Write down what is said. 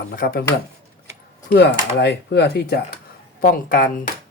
นะครับเพื่อนๆ เพื่ออะไรเพื่อที่จะป้องกัน